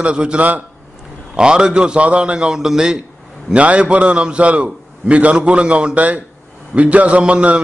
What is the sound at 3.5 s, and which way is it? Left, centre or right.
A man's voice, right.